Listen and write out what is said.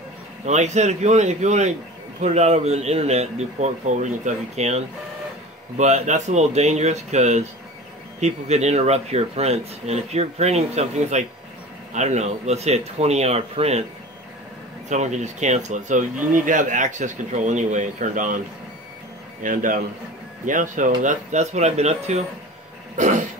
And like I said, if you want to put it out over the internet, do port forwarding and stuff, you can. But that's a little dangerous because people could interrupt your prints. And if you're printing something, it's like, I don't know, let's say a 20-hour print, someone can just cancel it. So you need to have access control anyway turned on. And yeah, so that's what I've been up to.